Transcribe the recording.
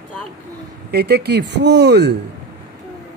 এটা কি ফুল?